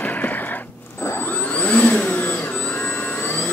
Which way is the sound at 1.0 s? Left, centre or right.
Left.